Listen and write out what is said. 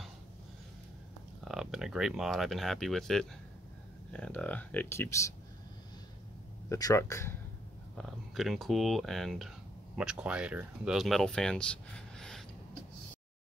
Been a great mod. I've been happy with it, and it keeps the truck good and cool and much quieter. Those metal fans.